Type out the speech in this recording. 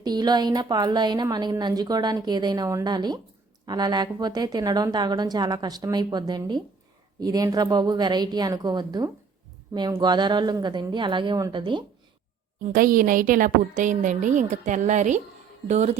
టీలో అయినా పాల్లో అయినా మనకి నంజుకోవడానికి ఏదైనా ఉండాలి. అలా లేకపోతే తినడం తాగడం చాలా కష్టమైపోద్దండి. ఇదేంట్రా బాబు వెరైటీ అనుకోవద్దు, మేము గోదావరి వాళ్ళం కదండి, అలాగే ఉంటుంది. ఇంకా ఈ నైట్ ఇలా పూర్తయిందండి. ఇంకా తెల్లారి డోర్.